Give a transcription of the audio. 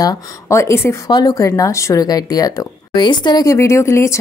और इसे फॉलो करना शुरू कर दिया। तो इस तरह के वीडियो के लिए।